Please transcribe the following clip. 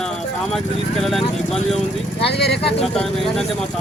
సామాగ్రి తీసుకెళ్ళడానికి ఇబ్బందిగా ఉంది. ఏంటంటే మా.